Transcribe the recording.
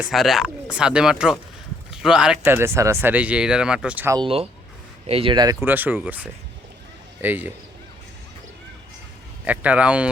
Sir ছাদে মাত্র আরেকটা রেসার স্যার, এই যে এটার মাত্র ছাড়লো, এই যে এটারে কুড়া শুরু করছে। এই যে একটা রাউন্ড।